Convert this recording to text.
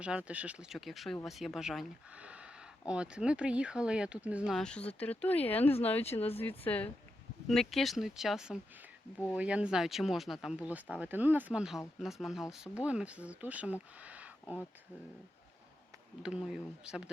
Пожарити шашличок, якщо у вас є бажання. От, ми приїхали, я тут не знаю, що за територія, я не знаю, чи нас звідси не кишнуть часом, бо я не знаю, чи можна там було ставити. Ну, у нас мангал з собою, ми все затушимо. От, думаю, все буде.